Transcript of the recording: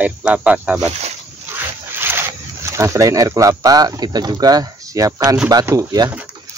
Air kelapa sahabat. Nah, selain air kelapa, kita juga siapkan batu ya.